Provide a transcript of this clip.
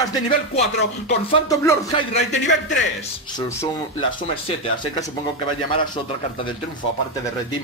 De nivel 4 con Phantom Lord Hydrite de nivel 3. La suma es 7, así que supongo que va a llamar a su otra carta del triunfo, aparte de Red Demon.